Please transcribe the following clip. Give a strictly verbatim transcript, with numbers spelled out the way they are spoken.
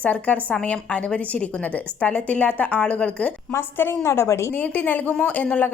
സർക്കാർ സമയം അനുവദിച്ചിരിക്കുന്നത്. സ്ഥലത്തില്ലാത്ത ആളുകൾക്ക് മസ്റ്ററിംഗ് നടപടി നീട്ടി നൽകുമോ എന്നുള്ള.